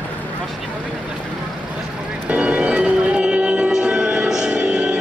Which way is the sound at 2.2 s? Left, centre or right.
Right.